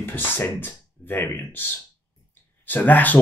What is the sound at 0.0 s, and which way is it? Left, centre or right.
Speech, left.